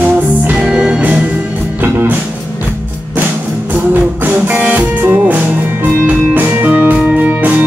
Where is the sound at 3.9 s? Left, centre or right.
Right.